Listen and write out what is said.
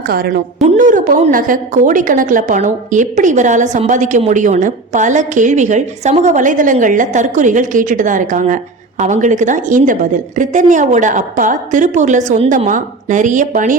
காரணம். 300 பவுன் நகை, கோடிக்கணக்கில் பணம் எப்படி இவரால சம்பாதிக்க முடியும்னு பல கேள்விகள் சமூக வலைதளங்கள்ல தற்குறிகள் கேட்டுட்டு தான் இருக்காங்க. அவங்களுக்கு தான் இந்த பதில். ரிதன்யாவோட அப்பா திருப்பூர்ல சொந்தமா நிறைய பணி